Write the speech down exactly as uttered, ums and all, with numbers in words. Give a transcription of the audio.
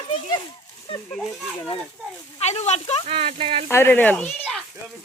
అది నువ్వు పట్టుకో. అది రెండు కలుపు.